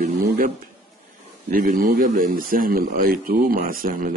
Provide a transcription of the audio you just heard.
بالموجب. ليه بالموجب؟ لأن سهم ال I 2 مع سهم.